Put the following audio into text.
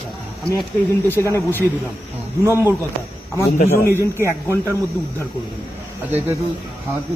আমি একটা এজেন্টকে সেখানে বসিয়ে দিলাম। 2 নম্বর কথা, আমার দুজন এজেন্টকে 1 ঘন্টার মধ্যে উদ্ধার করবেন। আচ্ছা, এটা একটু থানাতে।